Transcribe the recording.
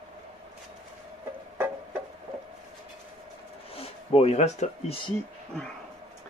Bon, il reste ici.